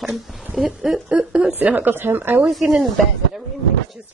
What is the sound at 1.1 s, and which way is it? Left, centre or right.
Speech, right.